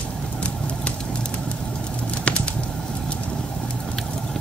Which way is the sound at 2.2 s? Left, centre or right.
Left.